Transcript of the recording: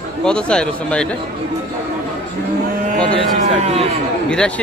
কত চাই রোশন ভাই এটা? কত? 82।